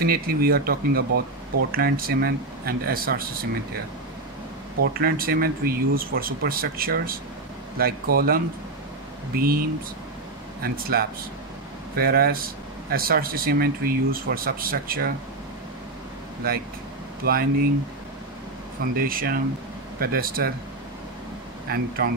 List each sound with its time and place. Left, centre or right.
0.0 s speech: right
4.9 s speech: right
16.4 s speech: right
18.9 s speech: right
21.6 s speech: right